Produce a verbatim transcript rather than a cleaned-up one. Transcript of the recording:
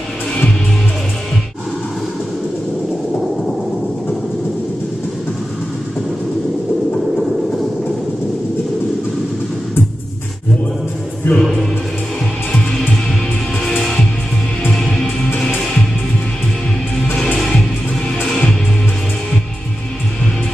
One, go.